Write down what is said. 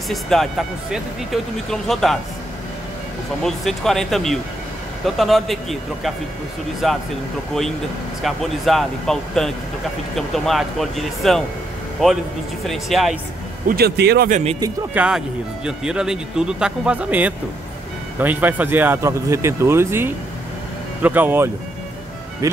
Necessidade, tá com 138 mil quilômetros rodados. O famoso 140 mil. Então tá na hora de quê? Trocar filtro pressurizado, se ele não trocou ainda, descarbonizar, limpar o tanque, trocar filtro de câmbio automático, óleo de direção, óleo dos diferenciais. O dianteiro, obviamente, tem que trocar, guerreiros. O dianteiro, além de tudo, tá com vazamento. Então a gente vai fazer a troca dos retentores e trocar o óleo.